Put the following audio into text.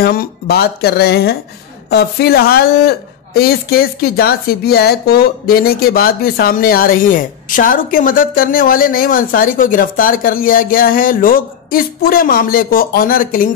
हम बात कर रहे हैं। फिलहाल इस केस की जांच सीबीआई को देने के बाद भी सामने आ रही है। शाहरुख की मदद करने वाले नईम अंसारी को गिरफ्तार कर लिया गया है। लोग इस पूरे मामले को ऑनर किलिंग।